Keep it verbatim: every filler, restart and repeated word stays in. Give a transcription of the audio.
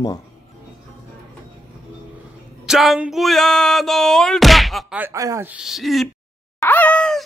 마. 짱구야 놀자. 아, 아, 아야 씨. 아.